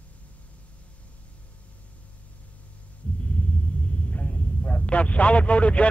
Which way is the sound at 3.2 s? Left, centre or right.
Left.